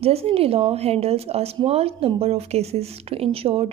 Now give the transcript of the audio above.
Jason DeLong handles a small number of cases to ensure